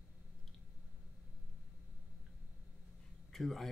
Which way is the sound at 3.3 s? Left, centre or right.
Centre.